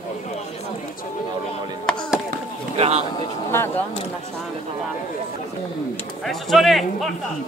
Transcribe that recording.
Madonna santa. Adesso Cione, forza!